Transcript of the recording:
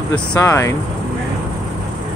The sign.